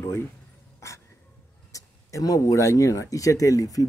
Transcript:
Yìí, ẹ má wòra yín ràn iṣẹ́ tẹ́ lè fi.